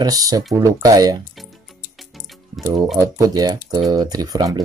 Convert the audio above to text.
10K ya, untuk output ya ke driver.